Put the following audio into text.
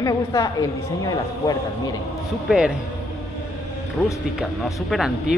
Me gusta el diseño de las puertas, miren, súper rústicas, ¿no? Súper antiguas.